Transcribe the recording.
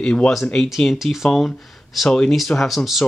It was an AT&T phone, so it needs to have some sort